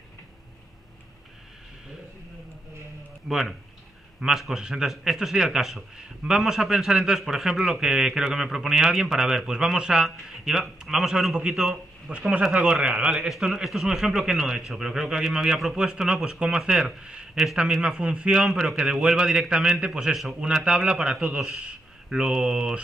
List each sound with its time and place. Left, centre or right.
3.3 s a man's voice: centre
12.1 s speech: centre
12.4 s a man's voice: centre
12.8 s speech: centre
13.3 s a man's voice: centre